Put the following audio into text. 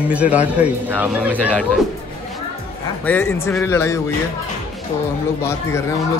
Mummy से डांट खाई? हाँ, मम्मी से डांट खाई। भाई इनसे मेरी लड़ाई हो गई है तो हम लोग बात नहीं कर रहे हैं, हम लोग।